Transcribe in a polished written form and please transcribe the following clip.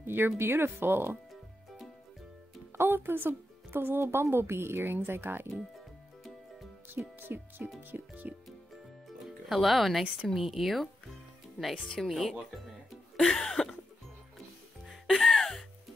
You're beautiful. Oh, look, those little bumblebee earrings I got you. Cute, cute, cute, cute, cute. Hello, nice to meet you. Nice to meet. Don't look at me.